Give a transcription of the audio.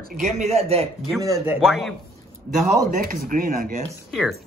Give me that deck. Give me that deck. Why you? The whole deck is green, I guess. Here.